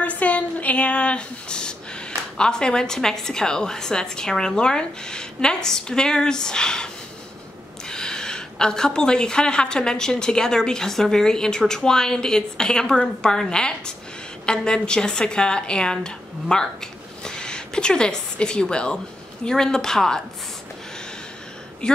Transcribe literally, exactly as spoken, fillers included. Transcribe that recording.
Person, and off they went to Mexico. So that's Cameron and Lauren. Next, there's a couple that you kind of have to mention together because they're very intertwined. It's Amber and Barnett, and then Jessica and Mark. Picture this, if you will. You're in the pods. You're